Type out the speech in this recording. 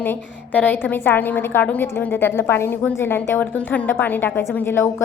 नाही. तर इथं मी चाळणीमध्ये काढून घेतले, म्हणजे त्यातलं पाणी निघून जाईल आणि त्यावरतून थंड पाणी टाकायचं, म्हणजे लवकर.